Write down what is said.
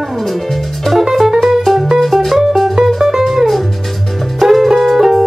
(no speech)